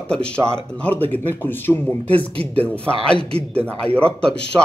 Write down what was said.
الشعر. النهارده جبنا لكم لوسيون ممتاز جدا وفعال جدا، هيرطب الشعر.